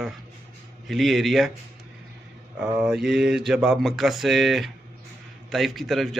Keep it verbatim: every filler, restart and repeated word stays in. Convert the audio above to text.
Hilly area है। ये जब आप मक्का से ताइफ की तरफ।